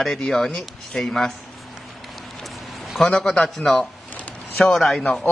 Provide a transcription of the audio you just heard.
れるようにしています。この子たちの将来の。